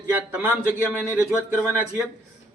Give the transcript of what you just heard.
ત્યાં તમામ જગ્યાએ અમે એની રજૂઆત કરવાના છીએ.